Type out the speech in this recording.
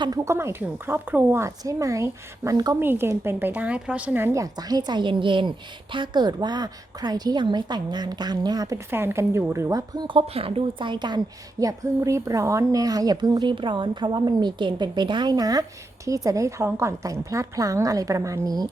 พันธุก็หมายถึงครอบครัวใช่ไหม มันก็มีเกณฑ์เป็นไปได้ เพราะฉะนั้นอยากจะให้ใจเย็นๆ ถ้าเกิดว่าใครที่ยังไม่แต่งงานกันนะคะเป็นแฟนกันอยู่หรือว่าเพิ่งคบหาดูใจกัน อย่าเพิ่งรีบร้อนนะคะ อย่าเพิ่งรีบร้อน เพราะว่ามันมีเกณฑ์เป็นไปได้นะ ที่จะได้ท้องก่อนแต่งพลาดพลั้งอะไรประมาณนี้